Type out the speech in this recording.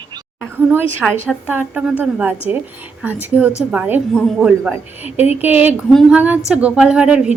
এখন ওই 7:30 8টা মতন বাজে। আজকে হচ্ছে বারে মঙ্গলবার। এদিকে ঘুম ভাঙাচ্ছে গোপাল ভাঁড়ের।